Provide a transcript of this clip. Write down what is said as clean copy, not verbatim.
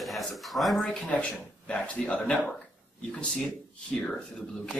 That has the primary connection back to the other network. You can see it here through the blue cable.